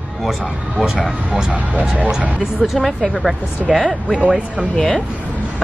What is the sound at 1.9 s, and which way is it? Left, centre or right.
Speech, right.